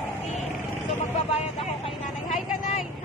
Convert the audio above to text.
So magbabayad ako kay nanay. Hi, kanay!